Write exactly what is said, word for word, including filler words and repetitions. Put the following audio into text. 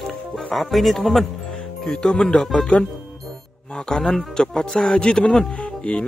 Wah, apa ini teman-teman? Kita mendapatkan makanan cepat saji teman-teman. Ini.